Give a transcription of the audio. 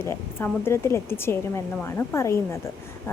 സമുദ്രത്തിലെത്തിച്ചേരുമെന്നുമാണ് പറയുന്നത്.